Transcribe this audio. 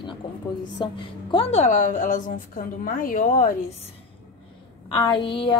Na composição. Quando elas vão ficando maiores, aí